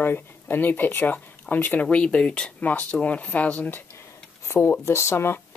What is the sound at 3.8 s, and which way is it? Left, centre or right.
Speech, left.